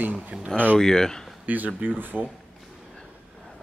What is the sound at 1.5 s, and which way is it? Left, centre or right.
Speech, right.